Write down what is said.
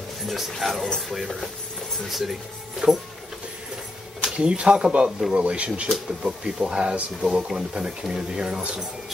And just add a little flavor to the city. Cool. Can you talk about the relationship that BookPeople has with the local independent community here in Austin?